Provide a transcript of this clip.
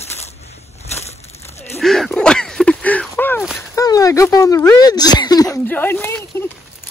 What? I'm like up on the ridge. Come join me.